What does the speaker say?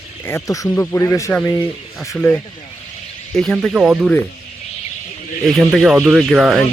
এত সুন্দর পরিবেশে আমি আসলে এইখান থেকে অদূরে।